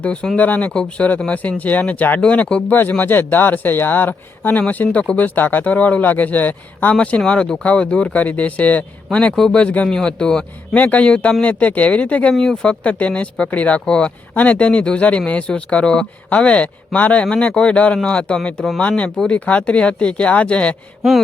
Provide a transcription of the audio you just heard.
સુંદર અને ખૂબસૂરત મશીન છે અને જાડું અને ખૂબ જ મજેદાર છે યાર. અને મશીન તો ખૂબ જ તાકાતવરવાળું લાગે છે. આ મશીન મારો દુખાવો દૂર કરી દેશે. મને ખૂબ જ ગમ્યું હતું. મેં કહ્યું, તમને તે કેવી રીતે ગમ્યું? ફક્ત તેને જ પકડી રાખો અને તેની ધુજારી મહેસૂસ કરો. હવે મને કોઈ ડર ન હતો મિત્રો. મને પૂરી ખાતરી હતી કે આજે હું.